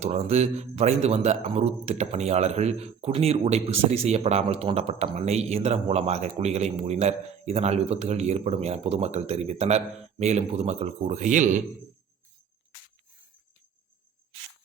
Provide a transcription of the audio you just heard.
தொடர்ந்து விரைந்து வந்த அம்ருத் திட்ட பணியாளர்கள் குடிநீர் உடைப்பு சரி செய்யப்படாமல் தோண்டப்பட்ட மண்ணை இயந்திரம் மூலமாக குழிகளை மூடினர். இதனால் விபத்துகள் ஏற்படும் என பொதுமக்கள் தெரிவித்தனர். மேலும் பொதுமக்கள் கூறுகையில்.